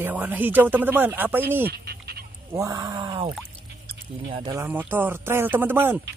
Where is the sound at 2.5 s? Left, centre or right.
Centre.